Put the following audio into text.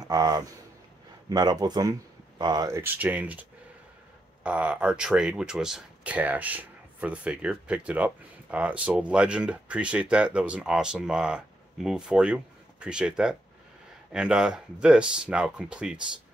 Met up with him, exchanged our trade, which was cash for the figure, picked it up. So Legend, appreciate that. That was an awesome move for you. Appreciate that. And this now completes